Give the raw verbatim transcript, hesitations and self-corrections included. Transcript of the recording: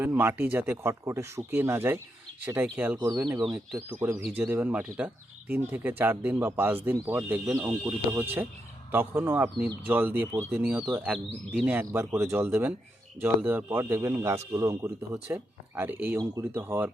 মাটি যাতে খটখটে শুকিয়ে না যায় সেটাই খেয়াল করবেন এবং একটু একটু করে ভিজে দেবেন মাটিটা। তিন থেকে চার দিন বা পাঁচ দিন পর দেখবেন অঙ্কুরিত হচ্ছে। তখনও আপনি জল দিয়ে প্রতিনিয়ত এক দিনে একবার করে জল দেবেন। জল দেওয়ার পর দেখবেন গাছগুলো অঙ্কুরিত হচ্ছে। আর এই অঙ্কুরিত হওয়ার